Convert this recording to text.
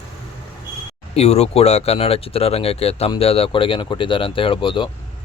ಇವರು ಕೂಡ ಕನ್ನಡ ಚಿತ್ರರಂಗಕ್ಕೆ ತಮ್ಮದೇ ಆದ ಕೊಡುಗೆಯನ್ನು ಕೊಟ್ಟಿದ್ದಾರೆ ಅಂತ ಹೇಳ್ಬೋದು.